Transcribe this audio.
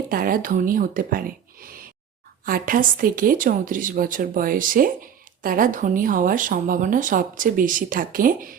তারা ধনী হতে পারে। 28 থেকে 34 বছর বয়সে তারা ধনী হওয়ার সম্ভাবনা সবচেয়ে বেশি থাকে।